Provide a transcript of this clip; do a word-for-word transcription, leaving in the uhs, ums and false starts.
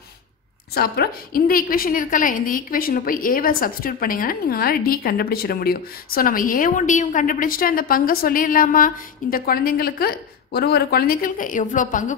So அப்புறம் இந்த equation இருக்கல, இந்த ஈக்குவேஷனில் போய் ஏவை சப்ஸ்டியூட் பண்ணிங்கன்னா நீங்களால் டி கண்டுபிடிச்சிட முடியும். ஸோ நம்ம ஏவும் டியும் கண்டுபிடிச்சிட்டு அந்த பங்கை சொல்லிடலாமா? இந்த குழந்தைங்களுக்கு ஒரு ஒரு குழந்தைங்களுக்கு எவ்வளோ பங்கு.